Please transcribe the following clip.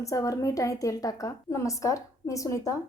चमचाभर मीठ आणि तेल टाका. नमस्कार, मी सुनीता.